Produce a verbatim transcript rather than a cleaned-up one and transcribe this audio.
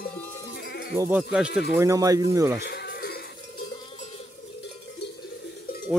Robotlaştırdı. Oynamayı bilmiyorlar.